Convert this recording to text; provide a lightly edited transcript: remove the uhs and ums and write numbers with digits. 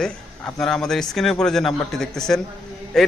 আপনারা আমাদের স্ক্রিনের উপরে যে নাম্বারটি দেখতেছেন, এই